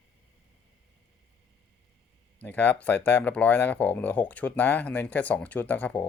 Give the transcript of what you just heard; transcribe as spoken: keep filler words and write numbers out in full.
นี่ครับใส่แต้มเรียบร้อยนะครับผมเหลือ หก ชุดนะ เน้นแค่ สอง ชุดนะครับผม